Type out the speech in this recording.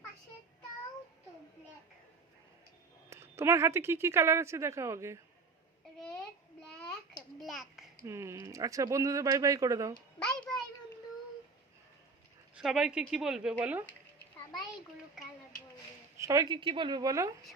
পাশেরটাও তো ব্ল্যাক। তোমার হাতে কি কি কালার আছে দেখাও আগে। Red, black, black. আচ্ছা, বন্ধুদের বাই বাই করে দাও। বাই বাই বন্ধু। সবাইকে কি বলবে বলো? সবাই এগুলো কালার বলবে। সবাইকে কি বলবে বলো?